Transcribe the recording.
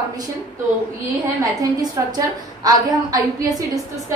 Formation. तो ये है मैथेन की स्ट्रक्चर। आगे हम IUPAC discuss.